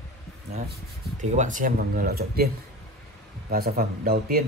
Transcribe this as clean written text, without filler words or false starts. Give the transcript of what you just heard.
Đấy. Thì các bạn xem và người lựa chọn tiên. Và sản phẩm đầu tiên.